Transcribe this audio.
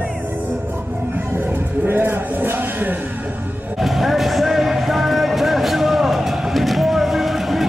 We have something. And Save Kayak Festival. Before we will keep